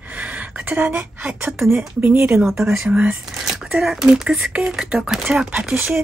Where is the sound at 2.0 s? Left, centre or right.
Right.